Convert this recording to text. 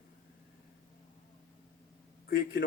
그의.